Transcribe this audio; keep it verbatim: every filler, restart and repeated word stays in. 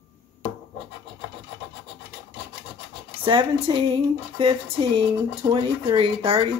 seventeen, fifteen, twenty-three, thirty.